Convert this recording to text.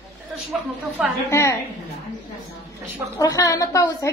روح ما طاوس.